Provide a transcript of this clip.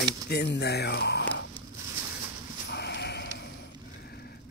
言ってんだよ。